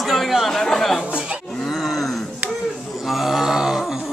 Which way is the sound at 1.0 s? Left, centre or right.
Right.